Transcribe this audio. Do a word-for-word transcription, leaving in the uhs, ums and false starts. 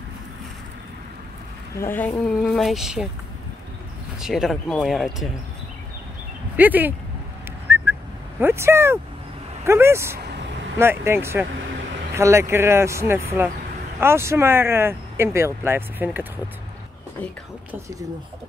Nee, meisje. Het ziet er ook mooi uit. Beauty. Goed zo. Kom eens. Nee, denkt ze. Ik ga lekker uh, snuffelen. Als ze maar uh, in beeld blijft, dan vind ik het goed. Ik hoop dat hij er nog op.